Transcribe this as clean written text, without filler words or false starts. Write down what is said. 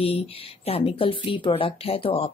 Chemical free product है, तो आप।